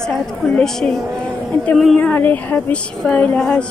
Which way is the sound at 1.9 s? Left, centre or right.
Left.